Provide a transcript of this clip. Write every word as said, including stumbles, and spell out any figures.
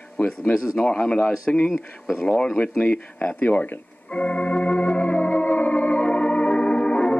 With Missus Norheim and I singing, with Lauren Whitney at the organ.